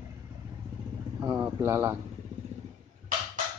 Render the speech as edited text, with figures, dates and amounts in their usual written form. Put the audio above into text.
belalang.